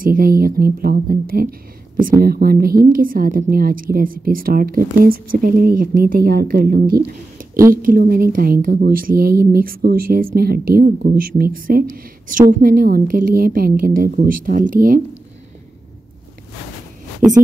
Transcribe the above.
का यखनी पुलाव बनता है। बिस्मिल्लाहिर्रहमानिर्रहीम के साथ अपने आज की रेसिपी स्टार्ट करते हैं। सबसे पहले मैं यखनी तैयार कर लूँगी। 1 किलो मैंने गाय का गोश्त लिया है। ये मिक्स गोश्त है, इसमें हड्डी और गोश्त मिक्स है। स्टोव मैंने ऑन कर लिया है, पैन के अंदर गोश्त डाल दिया है। इसी